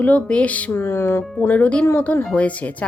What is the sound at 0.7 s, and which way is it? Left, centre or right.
Speech, left.